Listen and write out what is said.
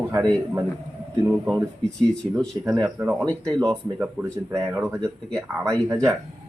হারে মানে তৃণমূল কংগ্রেস পিছিয়ে ছিল, সেখানে আপনারা অনেকটাই লস মেকআপ করেছেন, প্রায় 11,000 থেকে 2,500।